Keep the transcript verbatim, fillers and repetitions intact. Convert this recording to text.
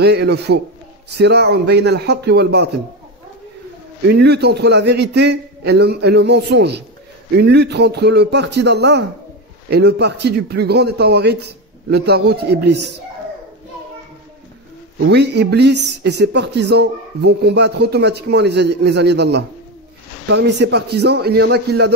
Et le faux. صراع بين الحق والباطل. Une lutte entre la vérité et le, et le mensonge. Une lutte entre le parti d'Allah et le parti du plus grand des طواغيت, le طاغوت Iblis. Oui, Iblis et ses partisans vont combattre automatiquement les, les alliés d'Allah. Parmi ses partisans, il y en a qui l'adorent.